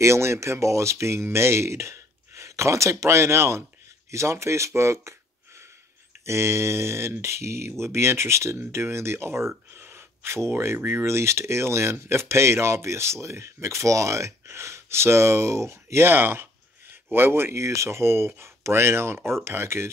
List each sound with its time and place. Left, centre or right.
0.0 s speech: right
6.2 s speech: right